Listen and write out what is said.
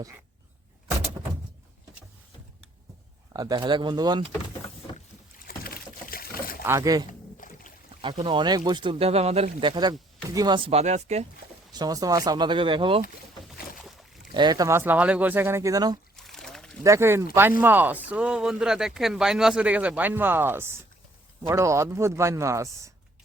আর দেখা যাক বন্ধুগণ, আগে এখনো অনেক বসে তুলতে হবে আমাদের। দেখা যাক কি কি মাছ বাদে আজকে, সমস্ত মাছ আপনাদেরকে দেখাবো। এই একটা মাছ লাফালাফি করছে এখানে, কি জানো? দেখেন বাইন মাছ। ও বন্ধুরা দেখেন বাইন মাছ উঠে গেছে, বাইন মাছ, বড় অদ্ভুত বাইন মাছ।